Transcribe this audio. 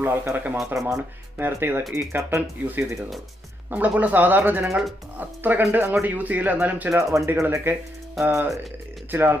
ആൾക്കാരൊക്കെ മാത്രമാണ് നേരത്തെ ഇതൊക്കെ ഈ കർട്ടൻ യൂസ് ചെയ്തിരുന്നത്. നമ്മളെപ്പോലുള്ള സാധാരണ ജനങ്ങൾ അത്ര കണ്ട് അങ്ങോട്ട് യൂസ് ചെയ്യില്ല. എന്നാലും ചില വണ്ടികളിലൊക്കെ ചില